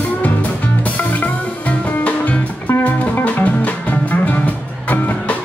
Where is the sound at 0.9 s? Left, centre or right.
Left.